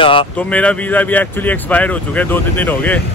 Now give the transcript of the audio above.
तो मेरा वीज़ा भी एक्चुअली एक्सपायर हो चुका है, 2-3 दिन हो गए।